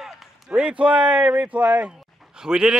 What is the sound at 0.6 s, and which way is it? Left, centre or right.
Speech, right.